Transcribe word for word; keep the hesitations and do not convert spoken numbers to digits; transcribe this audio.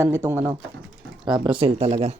Itong ano, rubber seal talaga.